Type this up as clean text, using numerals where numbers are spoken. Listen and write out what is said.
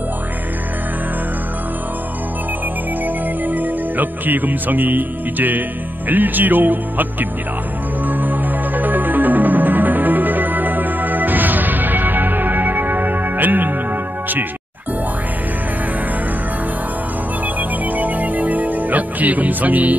럭키 금성이 이제 LG로 바뀝니다. LG. 럭키 금성이.